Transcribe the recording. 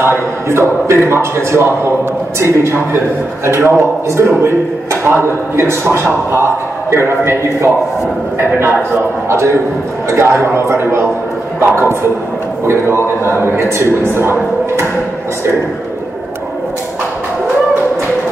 You've got a big match against Johan Hunt, TV champion, and you know what? He's going to win, aren't you? You're going to smash out the park. You're enough, mate. You've got Evan Knight as well. I do. A guy who I know very well, but I'm confident we're going to go out in there and we're going to get 2 wins tonight. Let's do it.